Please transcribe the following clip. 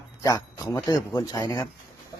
จากคอมพิวเตอร์บุคคลชัยนะครับ